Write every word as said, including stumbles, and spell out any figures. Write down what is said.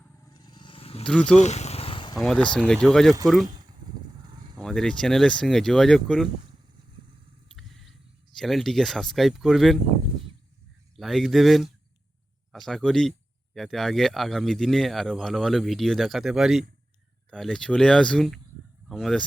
দ্রুত আমাদের সঙ্গে যোগাযোগ করুন, আমাদের এই চ্যানেলের সঙ্গে যোগাযোগ করুন, চ্যানেলটিকে সাবস্ক্রাইব করবেন, লাইক দেবেন। আশা করি যাতে আগে আগামী দিনে আরও ভালো ভালো ভিডিও দেখাতে পারি। তাহলে চলে আসুন আমাদের।